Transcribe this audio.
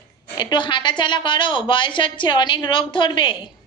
একটু হাঁটাচলা করো, বয়স হচ্ছে, অনেক রোগ ধরবে।